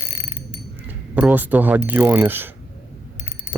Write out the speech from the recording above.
Просто гадёныш.